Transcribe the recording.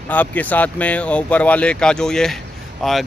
आपके साथ में ऊपर वाले का जो ये।